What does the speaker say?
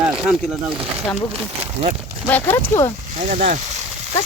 थांब, तिला जाऊ दे. थांब बघू. बघ. बाय, खरंच की हो. आहे का डाळ?